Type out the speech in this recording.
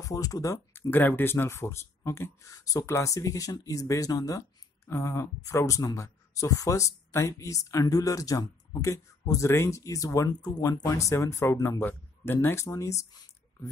Force to the gravitational force. Okay, so classification is based on the Froude's number. So first type is undular jump, okay, whose range is 1 to 1.7 Froude number. The next one is